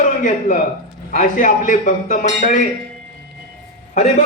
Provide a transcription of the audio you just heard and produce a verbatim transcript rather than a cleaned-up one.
करून घेतलं. असे आपले भक्त मंडळी हरिभक्त.